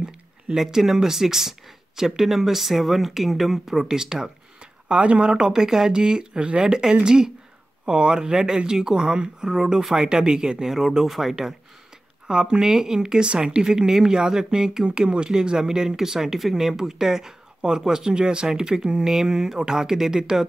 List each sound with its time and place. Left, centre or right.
0.6 s speech: centre
4.8 s speech: right
5.4 s speech: centre
12.3 s speech: right